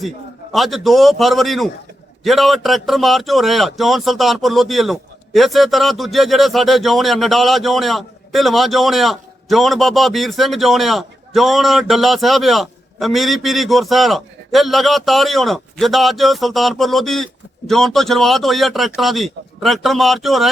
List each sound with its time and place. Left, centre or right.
0.5 s a man's voice: centre